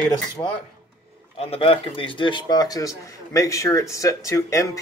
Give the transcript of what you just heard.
SWAT on the back of these dish boxes. Make sure it's set to